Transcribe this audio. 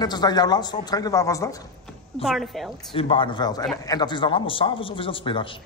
Net als dan jouw laatste optreden, waar was dat? Barneveld. In Barneveld. En dat is dan allemaal s'avonds of is dat 's middags?